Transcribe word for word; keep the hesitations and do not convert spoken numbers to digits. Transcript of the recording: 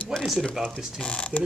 What is it about this team that